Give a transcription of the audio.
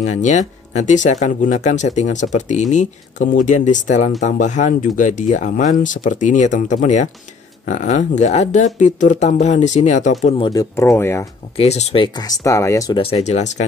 Nanti saya akan gunakan settingan seperti ini. Kemudian di setelan tambahan juga dia aman seperti ini ya teman-teman ya. Nggak ada fitur tambahan di sini ataupun mode pro ya. Oke, sesuai kasta lah ya, sudah saya jelaskan.